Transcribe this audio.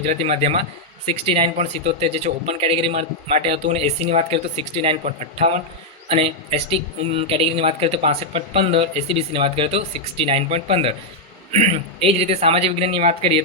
ગુજરાતી માધ્યમમાં 69.77 જે છે ઓપન કેટેગરી માટે હતું અને એસસીની વાત કરીએ તો 69.58 અને એસટી કેટેગરીની વાત કરીએ તો 65.15, એસઈબીસીની વાત કરીએ તો 69.15. એ જ રીતે સામાજિક વિજ્ઞાનની વાત કરીએ.